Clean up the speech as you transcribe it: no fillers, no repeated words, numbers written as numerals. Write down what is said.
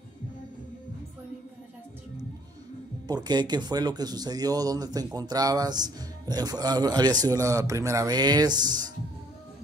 Fue mi padrastro. ¿Por qué? ¿Qué fue lo que sucedió? ¿Dónde te encontrabas? ¿Había sido la primera vez?